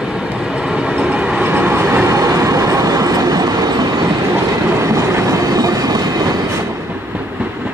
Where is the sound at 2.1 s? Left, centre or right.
Right.